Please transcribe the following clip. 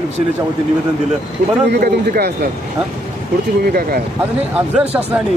सेनेच्या वतीने निवेदन दिलं. पुढची भूमिका तुमची काय असणार? हा? पुढची भूमिका काय? आणि जर शासनाने.